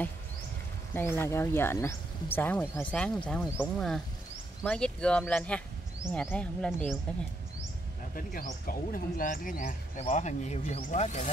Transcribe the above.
Đây là rau dền nè. Ông xã Nguyệt hồi sáng ông xã Nguyệt cũng mới dít gom lên ha. Cả nhà thấy không lên đều cả nhà. Là tính cái hộp cũ nó không lên cả nhà, để bỏ hơi nhiều vô quá trời.